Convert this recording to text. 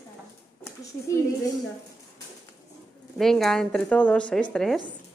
Sí, venga. Venga, entre todos, sois tres.